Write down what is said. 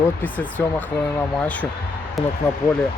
От 57 хвилина матчу. Рахунок на полі.